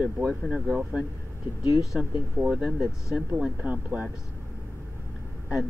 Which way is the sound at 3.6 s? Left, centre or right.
Right.